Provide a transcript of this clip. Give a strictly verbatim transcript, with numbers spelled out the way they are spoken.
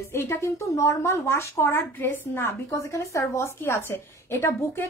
এইটা কিন্তু normal wash করার ড্রেস না, because এখানে সারভস্কি আছে। এটা বুকে।